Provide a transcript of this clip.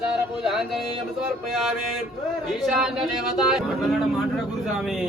పూజాంజనేయం సమర్పయామి. ఈశాన్య దేవత. మాట్లాడ గురుస్వామి.